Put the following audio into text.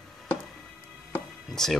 And see